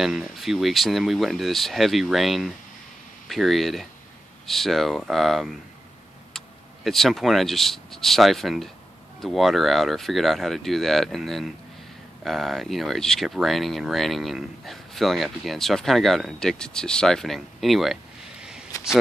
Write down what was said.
A few weeks, and then we went into this heavy rain period. So at some point I just siphoned the water out, or figured out how to do that, and then you know, it just kept raining and raining and filling up again. So I've kind of gotten addicted to siphoning. Anyway, so